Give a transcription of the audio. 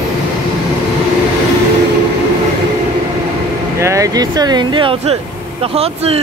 已经406次的猴子。